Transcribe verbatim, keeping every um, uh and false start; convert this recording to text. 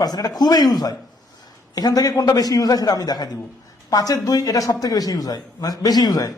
Percent, এটা খুবই use হয়। এখান থেকে কোনটা বেশি ইউজ হয় সেটা আমি দেখাই দিব। পাঁচের দুই, এটা সব থেকে বেশি ইউজ হয়, মানে বেশি ইউজ হয়।